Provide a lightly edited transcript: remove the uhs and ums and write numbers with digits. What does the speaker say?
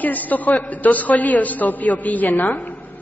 Και το σχολείο στο οποίο πήγαινα.